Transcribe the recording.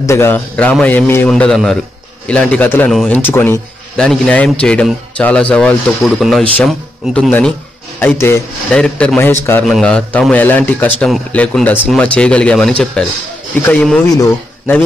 పెద్దగా డ్రామా ఏమీ ఉండదన్నారు. ఇలాంటి కథలను ఎంచుకొని దానికి న్యాయం చేయడం చాలా సవాలుతో కూడుకున్న విషయం ఉంటుందని, అయితే డైరెక్టర్ మహేష్ కారణంగా తాము ఎలాంటి కష్టం లేకుండా సినిమా చేయగలిగామని చెప్పారు. ఇక ఈ మూవీలో నవీన్.